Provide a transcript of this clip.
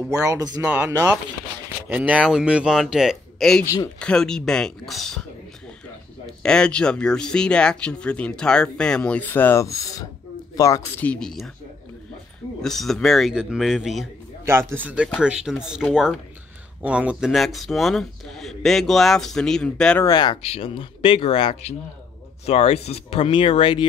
World Is Not Enough. And now we move on to Agent Cody Banks. Edge of your seat action for the entire family, says Fox TV. This is a very good movie. Got this at the Christian store, along with the next one. Big laughs and even better action. Bigger action. Sorry, this is Premiere Radio.